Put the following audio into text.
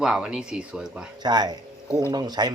ว่าวันนี้สีสวยกว่า ใช่ กุ้งต้องใช้